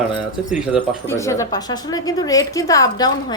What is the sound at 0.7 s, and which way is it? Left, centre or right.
Speech, centre.